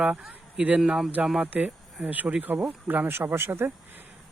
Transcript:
ঈদের নাম জামাতে শরিক হব গ্রামের সবার সাথে।